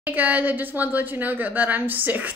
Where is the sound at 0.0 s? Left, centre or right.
Right.